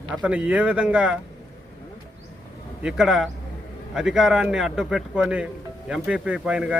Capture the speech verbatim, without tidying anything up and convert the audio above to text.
అతను ఏ విధంగా ఇక్కడ అధికారాన్ని అడ్డు పెట్టుకొని ఎంపీపీ పైన.